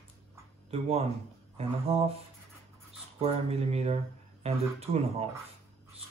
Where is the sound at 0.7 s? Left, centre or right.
Right.